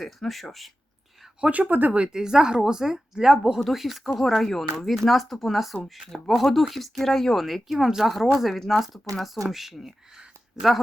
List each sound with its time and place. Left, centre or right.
0.0 s speech: centre
1.5 s speech: right
1.9 s speech: centre